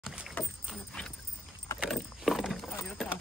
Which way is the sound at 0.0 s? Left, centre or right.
Centre.